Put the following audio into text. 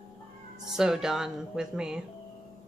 So done with me.